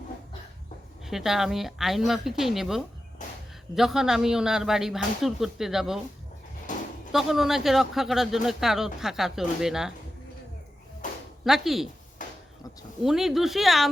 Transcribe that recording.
সেটা আমি আইন মাফিকেই নেব। যখন আমি ওনার বাড়ি ভাঙচুর করতে যাব, তখন ওনাকে রক্ষা করার জন্য কারো থাকা চলবে না, নাকি? আচ্ছা। উনি দোষী।